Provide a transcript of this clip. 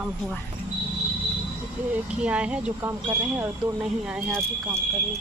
काम हुआ है। एक ही आए हैं जो काम कर रहे हैं और दो नहीं आए हैं अभी काम करने।